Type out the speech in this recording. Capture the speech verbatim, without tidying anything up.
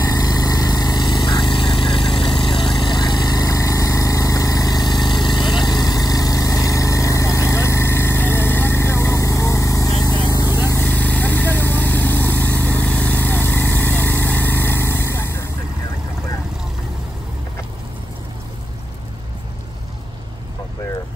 Clear.